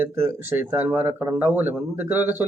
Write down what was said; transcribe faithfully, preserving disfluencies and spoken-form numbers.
ഷെയ്ത്താൻമാരൊക്കെ ഉണ്ടാവുമല്ലോ, ദിക്റൊക്കെ.